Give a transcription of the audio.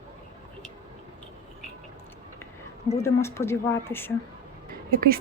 Будемо сподіватися. Якийсь